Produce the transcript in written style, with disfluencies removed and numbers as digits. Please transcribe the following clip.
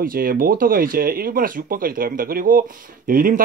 이제 모터가 이제 1번에서 6번까지 들어갑니다. 그리고 열림.